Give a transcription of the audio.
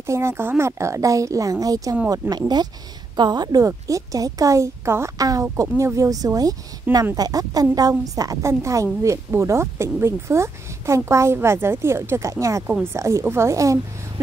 Thanh đang có mặt ở đây là ngay trong một mảnh đất có được ít trái cây, có ao cũng như view suối, nằm tại ấp Tân Đông, xã Tân Thành, huyện Bù Đốp, tỉnh Bình Phước. Thanh quay và giới thiệu cho cả nhà cùng sở hữu với em.